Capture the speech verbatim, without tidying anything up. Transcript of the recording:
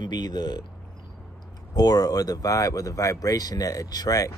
Be the aura or the vibe or the vibration that attract.